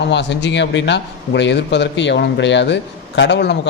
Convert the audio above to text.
செஞ்சீங்க அப்படின்னா உங்களை எதிர்ப்பதற்கு எவனும் கிடையாது. கடவுள் நமக்கு.